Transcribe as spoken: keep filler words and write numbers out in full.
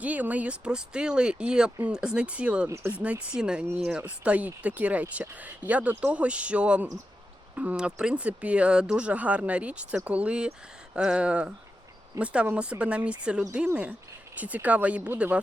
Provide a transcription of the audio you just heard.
Ми її спростили і м, знецілені, знецінені стають такі речі. Я до того, що м, в принципі, е, дуже гарна річ — це коли е, ми ставимо себе на місце людини, чи цікаво їй буде.